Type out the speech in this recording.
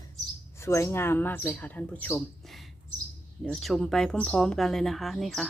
สวยงามมากเลยค่ะท่านผู้ชม เดี๋ยวชมไปพร้อมๆกันเลยนะคะนี่ค่ะ